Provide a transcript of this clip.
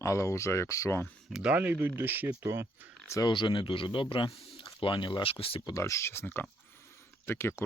Але вже якщо далі йдуть дощі, то це вже не дуже добре в плані лежкості подальшого часника. Таке.